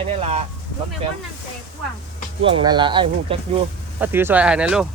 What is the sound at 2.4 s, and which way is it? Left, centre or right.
Speech, centre.